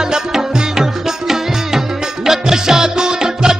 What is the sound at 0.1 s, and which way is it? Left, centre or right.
Music, centre.